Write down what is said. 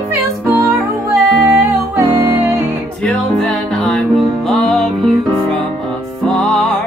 Feels far away, away. Until then, I will love you from afar.